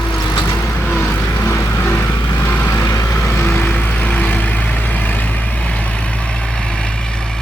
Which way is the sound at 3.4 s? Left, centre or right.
Left.